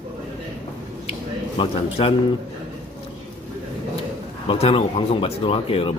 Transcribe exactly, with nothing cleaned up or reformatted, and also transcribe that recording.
막잔 짠. 막잔하고 방송 마치도록 할게요, 여러분.